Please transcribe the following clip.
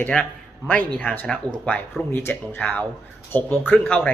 นตินาไม่มีทางชนะอุรุกวัยพรุ่งนี้7โมงเช้า6โมงครึ่งเข้าราย